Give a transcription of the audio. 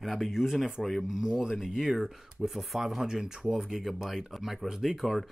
And I've been using it for more than a year with a 512 gigabyte micro SD card.